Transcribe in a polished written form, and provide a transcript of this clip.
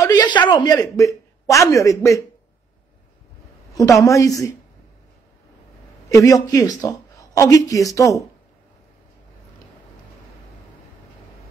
Ọdún ye Sharon miẹn vbe egbe, wa miẹn vbe egbe. Rhunmwuda ọ ma easy. Evbi ọ kie store, ọ ghi kie store o.